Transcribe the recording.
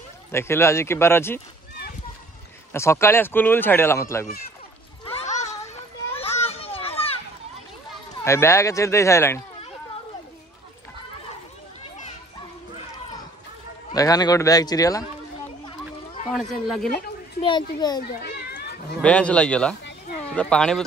ଦେଖିଲୁ ଆଜି କି ବାର ଅଛି? ସକାଳିଆ ସ୍କୁଲ ବୋଲି ଛାଡ଼ିଗଲା ମତେ ଲାଗୁଛି। ଏ ବ୍ୟାଗ ଚିରି ଦେଇ ସାରିଲାଣି। ଦେଖାନି କୋଉଠି ବ୍ୟାଗ ଚିରିଗଲା। କଣ ଲାଗିଲା? ବେଞ୍ଚ ଲାଗିଗଲା। ପାଣି।